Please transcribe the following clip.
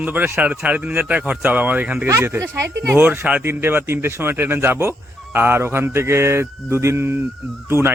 3500 টাকা খরচা হবে আমাদের এখান থেকে যেতে। ভোর 3:30 বা 3টের সময় ট্রেনে যাব, আর ওখান থেকে দুদিন 2 নাইট।